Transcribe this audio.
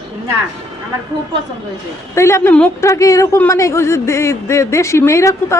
না, আমার খুব পছন্দ হয়েছে। তাইলে আপনি মুখটাকে এরকম মানে ওই যে দেশি মেয়েরা।